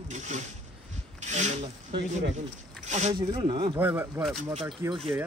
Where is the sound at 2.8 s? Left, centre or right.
Right.